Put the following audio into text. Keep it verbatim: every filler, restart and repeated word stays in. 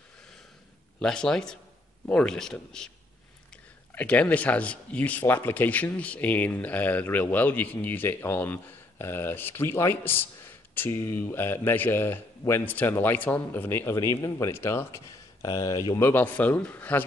Less light, more resistance. Again, this has useful applications in uh, the real world. You can use it on uh, street lights to uh, measure when to turn the light on of an, e- of an evening when it's dark. Uh, your mobile phone has